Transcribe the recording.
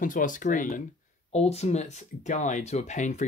Onto our screen, Ultimate Guide to a Pain-Free